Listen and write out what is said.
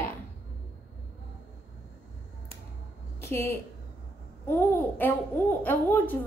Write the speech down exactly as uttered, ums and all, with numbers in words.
Que o, é o, é o